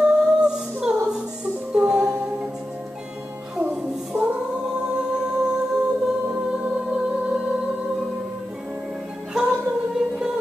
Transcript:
Of the bread of the Father. I know you.